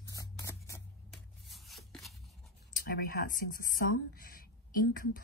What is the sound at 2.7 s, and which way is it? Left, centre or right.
Speech, left.